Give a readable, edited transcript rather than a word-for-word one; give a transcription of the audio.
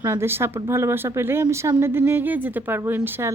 আপনাদের সাপোর্ট ভালোবাসা পেলেই আমি সামনের দিনে এগিয়ে যেতে পারবো ইনশাআল্লাহ।